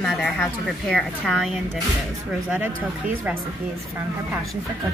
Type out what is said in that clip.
Mother how to prepare Italian dishes. Rosetta took these recipes from her passion for cooking.